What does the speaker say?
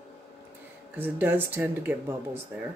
because it does tend to get bubbles there.